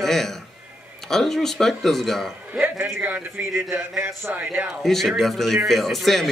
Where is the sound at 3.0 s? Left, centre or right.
Right.